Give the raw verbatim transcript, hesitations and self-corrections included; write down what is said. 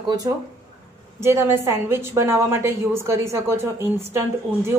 શકો છો, જે તમે સેન્ડવિચ બનાવવા માટે યુઝ કરી શકો છો, ઇન્સ્ટન્ટ ઊંધિયું.